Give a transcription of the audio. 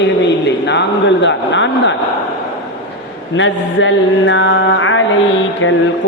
இல்லை, நாங்கள் தான், நான் தான். நஸ்ஸல்னா அலைக்கல்.